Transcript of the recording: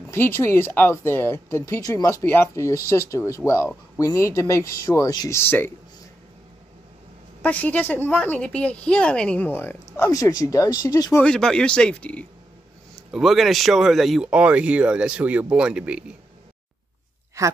Petrie is out there, then Petrie must be after your sister as well. We need to make sure she's safe. But she doesn't want me to be a hero anymore. I'm sure she does. She just worries about your safety. We're going to show her that you are a hero. That's who you're born to be.